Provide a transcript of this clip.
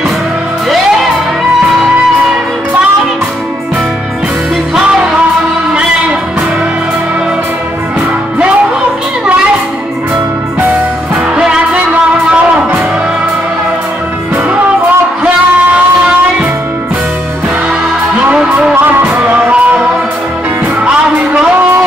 Everybody be calling on his name. No walking right when I think on Lord. No more crying, no more alone. I'll be going.